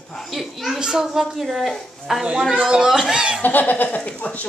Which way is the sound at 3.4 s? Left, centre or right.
Left.